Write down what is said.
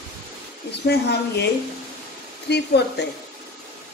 इसमें हम ये 3/4 है।